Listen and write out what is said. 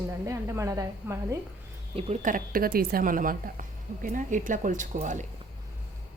అంటే మనది ఇప్పుడు కరెక్ట్గా తీసామన్నమాట. ఓకేనా? ఇట్లా కొలుచుకోవాలి.